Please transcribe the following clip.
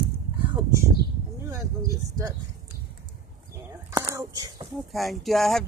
Ouch. I knew I was going to get stuck. Yeah. Ouch. Okay. Do I have